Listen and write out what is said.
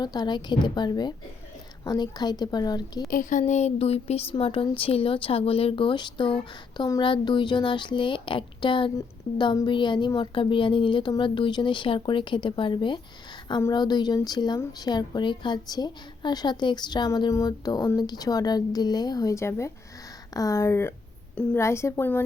তারাই খেতে পারবে, অনেক খাইতে পারো আর কি। এখানে 2 পিস মাটন ছিল, ছাগলের গোশ। তো তোমরা দুইজন আসলে একটা দম বিরিয়ানি, মটকা বিরিয়ানি নিলে তোমরা দুইজনে শেয়ার করে খেতে পারবে। আমরাও দুইজন ছিলাম, শেয়ার করে খাচ্ছি। আর সাথে এক্সট্রা আমাদের মতো অন্য কিছু অর্ডার দিলে হয়ে যাবে। আর রাইসের পরিমাণ।